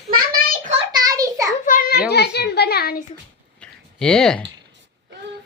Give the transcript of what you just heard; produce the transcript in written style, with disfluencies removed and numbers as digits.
મામા, એ ખોટાડી છે. હું ફોનમાં એવું છે? જોજન બનાવવાની છું. હે.